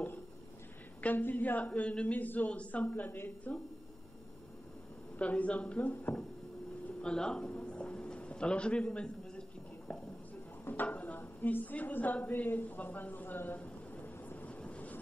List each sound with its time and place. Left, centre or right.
1.0 s speech: left
5.2 s speech: left
7.0 s a sound: centre
10.6 s a sound: left
11.1 s a woman's voice: left
13.6 s vehicle: left